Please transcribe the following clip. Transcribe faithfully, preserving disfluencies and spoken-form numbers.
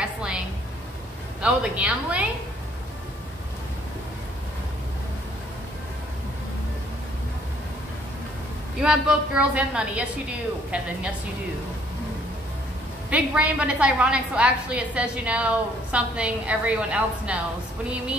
Wrestling. Oh, the gambling? You have both girls and money. Yes, you do, Kevin. Yes, you do. Big brain, but it's ironic. So actually it says you know something everyone else knows. What do you mean?